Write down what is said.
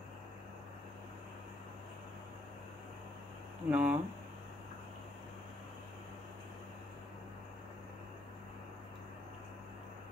No.